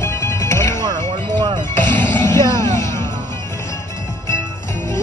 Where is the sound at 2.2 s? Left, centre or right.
Left.